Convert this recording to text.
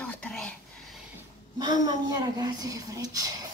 3. Mamma mia ragazzi, che frecce.